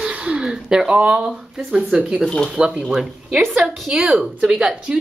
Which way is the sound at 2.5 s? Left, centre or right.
Centre.